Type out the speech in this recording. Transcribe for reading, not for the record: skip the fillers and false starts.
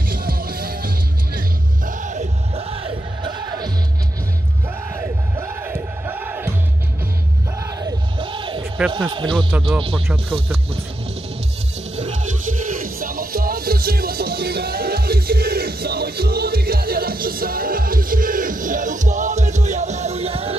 Još 15 minuta do početka utakmice. Samo to kroz život vodi me, za moj klub i grad ja daću sve, jer u pobedu ja verujem.